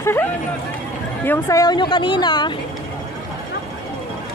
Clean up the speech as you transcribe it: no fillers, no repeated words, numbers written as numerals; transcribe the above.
Yung sayaw nyo kanina.